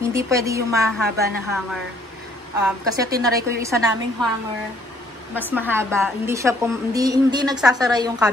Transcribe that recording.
Hindi pwede yung mahaba na hanger. Kasi tinry ko yung isa naming hanger, mas mahaba, hindi nagsasara yung